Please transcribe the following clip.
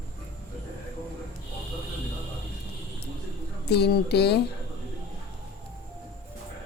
তিনটে।